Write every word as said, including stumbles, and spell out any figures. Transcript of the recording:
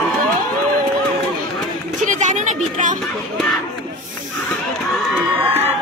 छिटो जानु न भित्र।